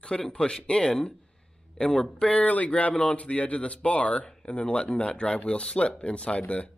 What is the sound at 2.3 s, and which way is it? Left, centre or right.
Speech, left.